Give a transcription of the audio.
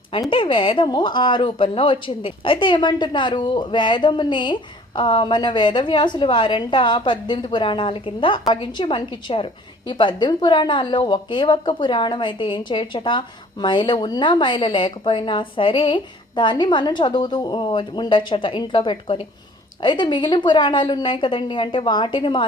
అంటే వేదము ఆ రూపంలో వచ్చింది. అయితే ఏమంటున్నారు, వేదముని మన వేదవ్యాసులు వారంట 18 పురాణాల కింద భాగించి మనకిచ్చారు. ఈ 18 పురాణాల్లో ఒకే ఒక్క పురాణం అయితే ఏం చేయొచ్చట, మైల ఉన్నా మైల లేకపోయినా సరే దాన్ని మనం చదువుతూ ఉండొచ్చట ఇంట్లో పెట్టుకొని. అయితే మిగిలిన పురాణాలు ఉన్నాయి కదండి, అంటే వాటిని